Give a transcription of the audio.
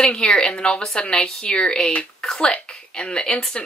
Sitting here, and then all of a sudden I hear a click, and the instant